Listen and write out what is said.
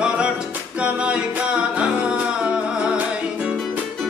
Kanai Kanai.